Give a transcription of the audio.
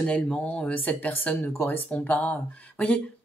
Cette personne ne correspond pas. Vous voyez,